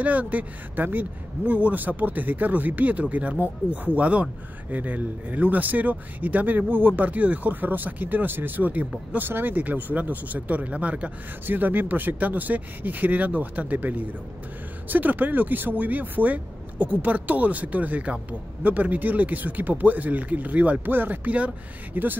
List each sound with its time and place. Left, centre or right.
0.0 s speech: right